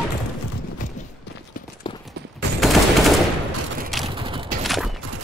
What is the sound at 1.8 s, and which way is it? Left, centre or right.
Clip-clop, centre.